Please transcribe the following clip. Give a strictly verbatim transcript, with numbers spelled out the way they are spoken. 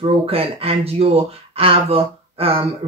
Broken and you have um,